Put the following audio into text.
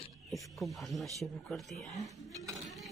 इसको भरना शुरू कर दिया है।